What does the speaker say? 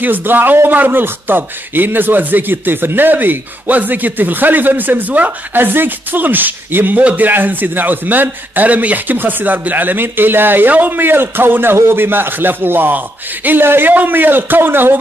Yus-d ɣa Ɛumar bnu Lxeṭṭab, inna-s: wa zzayk iṭṭif nnabi, wa zzayk iṭṭif lxalifa-nnes amezwar, a zzayk ṭṭfeɣ nec. Yemmut di lɛahd n Sidna Ɛutman, armi yeḥkem xas Sidi Ṛebbi lɛalamin: إلى يوم يلقونه بما أخلفوا الله، إلى يوم يلقونه.